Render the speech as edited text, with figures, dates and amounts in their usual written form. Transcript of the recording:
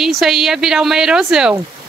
Isso aí ia virar uma erosão.